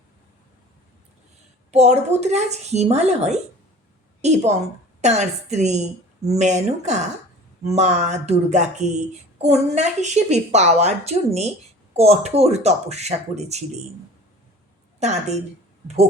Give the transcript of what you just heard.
পর্বতরাজ হিমালয় এবং তাঁর স্ত্রী মেনকা মা দুর্গাকে কন্যা হিসেবে পাওয়ার জন্যে কঠোর তপস্যা করেছিলেন। তাঁদের।